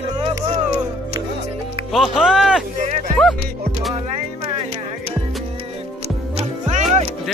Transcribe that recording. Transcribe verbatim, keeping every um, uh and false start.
ओहो।